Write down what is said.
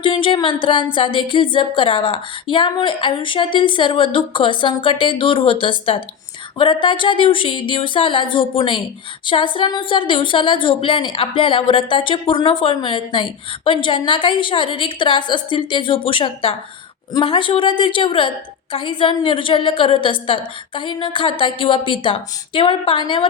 मृत्युंजय मंत्रांचा देखील जप करावा. यामुळे आयुष्यातील सर्व दुःख संकटे दूर होत असतात. व्रताच्या दिवशी दिवसाला झोपू नये. शास्त्रानुसार दिवसाला झोपल्याने आपल्याला व्रताचे पूर्ण फळ मिळत नाही. पण ज्यांना काही शारीरिक त्रास असतील ते झोपू शकता. महाशिवरात्रीचे व्रत काही जण निर्जल करत असतात, काही न खाता किंवा पिता, केवळ पाण्यावर.